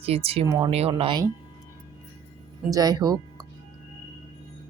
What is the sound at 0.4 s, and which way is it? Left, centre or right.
Speech, centre.